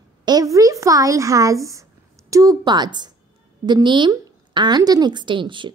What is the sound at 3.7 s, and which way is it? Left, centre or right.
A woman's voice, right.